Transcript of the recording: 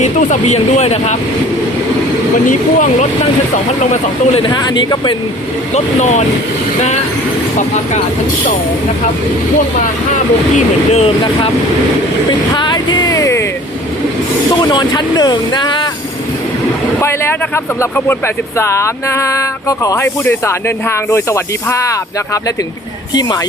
มีตู้เสบียงด้วยนะครับ วันนี้พ่วงรถนั่งชั้น2พัดลงมา2ตู้เลยนะฮะ อันนี้ก็เป็นรถนอนนะฮะปรับอากาศชั้น2นะครับพ่วงมา5โบกี้เหมือนเดิมนะครับ ปิดท้ายที่ ตู้นอนชั้น1นะฮะ ไปแล้วนะครับสำหรับขบวน 83 นะฮะ ก็ขอให้ผู้โดยสารเดินทางโดยสวัสดิภาพนะครับ และถึงที่หมาย